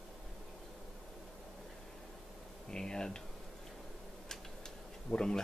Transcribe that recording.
And what I'm going to